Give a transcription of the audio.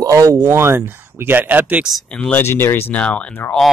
201. We got epics and legendaries now, and they're all